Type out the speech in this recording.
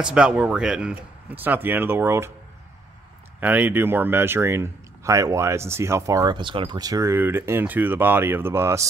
That's about where we're hitting. It's not the end of the world. I need to do more measuring height-wise and see how far up it's going to protrude into the body of the bus.